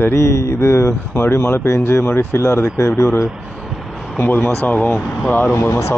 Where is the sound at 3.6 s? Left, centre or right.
Centre.